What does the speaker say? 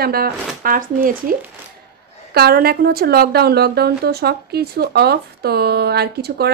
আমরা পার্স নিয়েছি, কারণ এখন হচ্ছে লকডাউন তো সব কিছু অফ, তো আর কিছু করার।